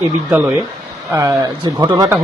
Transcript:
এই বিদ্যালয়ে যে ঘটনাটা।